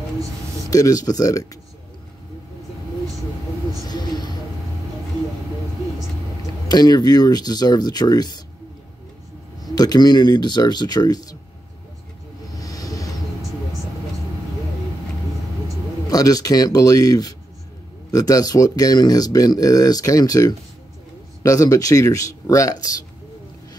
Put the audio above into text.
It is pathetic. And your viewers deserve the truth. The community deserves the truth. I just can't believe that that's what gaming has came to. Nothing but cheaters, rats.